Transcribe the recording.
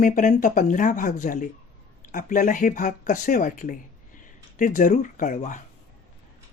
मेपर्यंत 15 भाग झाले. आपल्याला हे भाग कसे वाटले ते जरूर कळवा.